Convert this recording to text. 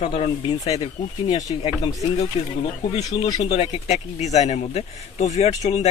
অসাধারণ বিন সাইজের কুর্তি নিয়ে আসছি, একদম সিঙ্গেল পিসগুলো খুবই সুন্দর সুন্দর এক একটা এক এক ডিজাইনের মধ্যে। তো ভিউয়ার্স চলুন।